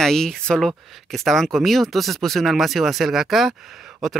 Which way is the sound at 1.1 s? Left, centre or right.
Centre.